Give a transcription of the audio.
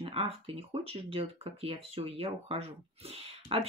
Ах, ты не хочешь делать, как я, все, я ухожу.